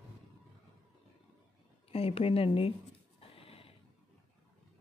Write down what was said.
అయిపోయిందండి.